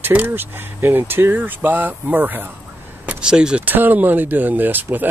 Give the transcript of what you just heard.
Interiors and Interiors by Merhow. Saves a ton of money doing this.